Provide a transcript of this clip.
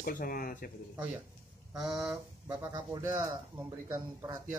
Sama siapa dulu? Oh iya, Bapak Kapolda memberikan perhatian.